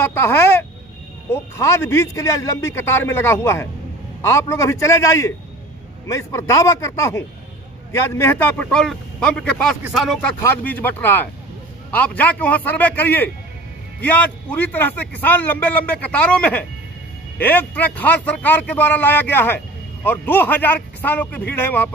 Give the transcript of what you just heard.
आता है वो खाद बीज के लिए आज लंबी कतार में लगा हुआ है। आप लोग अभी चले जाइए, मैं इस पर दावा करता हूं कि आज मेहता पेट्रोल पंप के पास किसानों का खाद बीज बट रहा है। आप जाके वहां सर्वे करिए कि आज पूरी तरह से किसान लंबे लंबे कतारों में है। एक ट्रक खाद सरकार के द्वारा लाया गया है और 2000 किसानों की भीड़ है वहां पर।